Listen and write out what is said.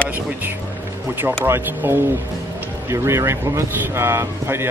Switch, which operates all your rear implements. PTO